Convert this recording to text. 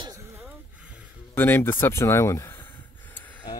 The name Deception Island.